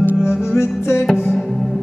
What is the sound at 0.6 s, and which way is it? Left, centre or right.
Music, left.